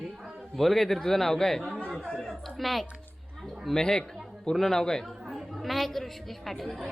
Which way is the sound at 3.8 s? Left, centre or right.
Centre.